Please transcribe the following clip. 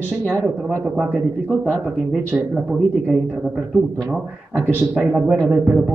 Insegnare ho trovato qualche difficoltà perché invece la politica entra dappertutto, no? Anche se fai la guerra del Peloponneso.